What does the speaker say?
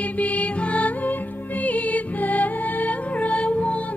Behind me there I.